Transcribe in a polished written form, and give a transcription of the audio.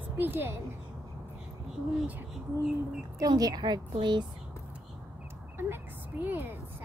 Begin. Boom, chaka, boom, boom. Don't get hurt, please. I'm experienced.